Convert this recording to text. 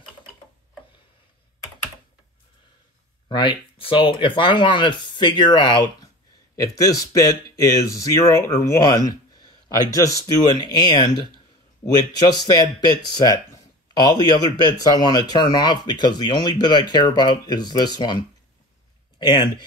Right? So if I want to figure out if this bit is 0 or 1, I just do an AND with just that bit set. All the other bits I want to turn off because the only bit I care about is this one. And